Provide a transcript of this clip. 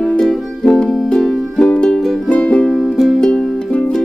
(no speech)